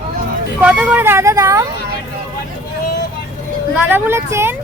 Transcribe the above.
কত করে দাদা দাম গাঁদা ফুলের চেন?